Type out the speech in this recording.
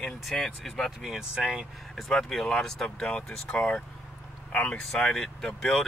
Intense. It's about to be insane. It's about to be a lot of stuff done with this car. I'm excited. The build